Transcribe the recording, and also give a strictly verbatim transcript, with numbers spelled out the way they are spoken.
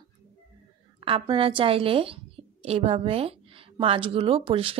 আপনারা চাইলে এইভাবে মাছগুলো পরিষ্কার।